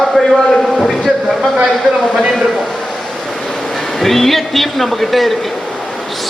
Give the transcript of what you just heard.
பெரியவாளுக்கு பிடிச்ச தர்ம காரியத்தை நம்ம பண்ணிட்டு இருக்கோம். பெரிய டீம் நம்ம கிட்ட இருக்கு.